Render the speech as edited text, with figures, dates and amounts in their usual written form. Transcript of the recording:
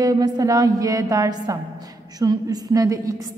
Mesela y dersem, şunun üstüne de x.